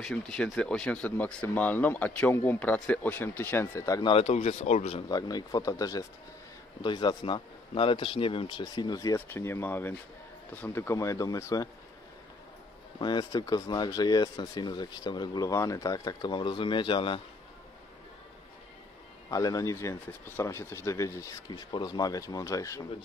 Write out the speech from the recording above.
8800 maksymalną, a ciągłą pracę 8000, tak? No ale to już jest olbrzym, tak? No i kwota też jest dość zacna. No ale też nie wiem, czy sinus jest, czy nie ma, więc to są tylko moje domysły. No jest tylko znak, że jest ten sinus jakiś tam regulowany, tak? Tak to mam rozumieć, ale no nic więcej. Postaram się coś dowiedzieć, z kimś porozmawiać mądrzejszym.